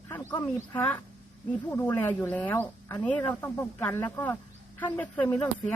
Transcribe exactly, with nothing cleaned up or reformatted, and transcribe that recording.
ท่านก็มีพระมีผู้ดูแลอยู่แล้ว อันนี้เราต้องป้องกันแล้วก็ท่านไม่เคยมีเรื่องเสีย